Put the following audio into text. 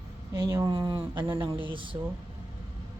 Yan yung ano ng liso.